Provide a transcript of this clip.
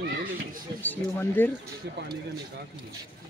शिव मंदिर। पानी का निकास।